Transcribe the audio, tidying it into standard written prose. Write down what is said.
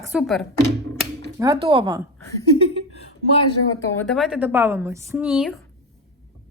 Супер. Готово. Майже готово. Давайте додамо сніг.